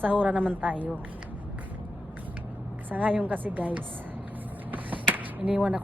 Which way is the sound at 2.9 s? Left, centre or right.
Right.